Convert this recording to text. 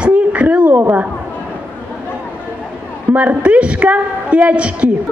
Крылова. Мартышка и очки.